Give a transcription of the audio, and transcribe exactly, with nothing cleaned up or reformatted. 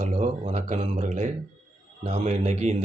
Hello, வணக்கம் நண்பர்களே. நாம் இன்றைக்கி இந்த.